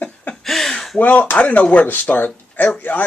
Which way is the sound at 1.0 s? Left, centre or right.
Left.